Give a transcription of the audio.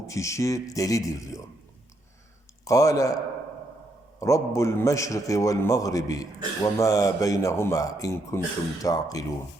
Kişi delidir diyor. Kâle Rabbul meşriki vel mağribi ve mâ beynehuma in kuntum ta'qilun.